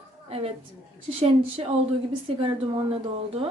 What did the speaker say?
Evet, şişenin içi olduğu gibi sigara dumanına doldu.